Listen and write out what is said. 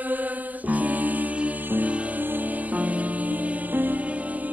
King.